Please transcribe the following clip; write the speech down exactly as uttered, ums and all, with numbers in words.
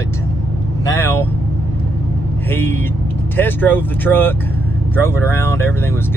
Now, he test drove the truck, drove it around, everything was good.